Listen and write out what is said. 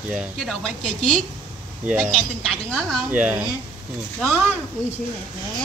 Chứ đâu phải chơi chiếc. Thấy chai tương cà tương ớt không? Nè. Đó, nguyên si nè.